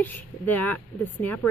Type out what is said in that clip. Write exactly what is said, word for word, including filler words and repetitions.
That the snap